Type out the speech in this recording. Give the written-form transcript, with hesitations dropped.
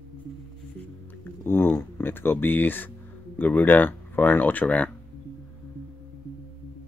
Ooh, Mythical Beast, Garuda for an ultra rare.